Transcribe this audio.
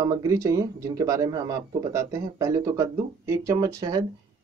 सामग्री चाहिए जिनके बारे में हम आपको बताते हैं। पहले तो कद्दू, 1 चम्मच शहद,